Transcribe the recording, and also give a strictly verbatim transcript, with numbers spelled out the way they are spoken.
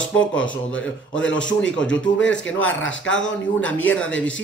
Pocos o de, o de los únicos youtubers que no ha rascado ni una mierda de visitas.